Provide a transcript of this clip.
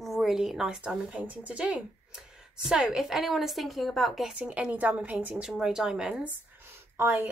Really nice diamond painting to do. So if anyone is thinking about getting any diamond paintings from Rodiamonds, I